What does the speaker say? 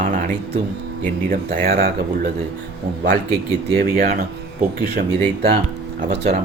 அனைத்தும் என்னிடம் தயாராக உள்ளது. உன் வாழ்க்கைக்கு தேவையான பொக்கிஷம் இதைத்தான். அவசரம்.